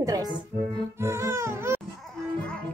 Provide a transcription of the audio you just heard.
Dress.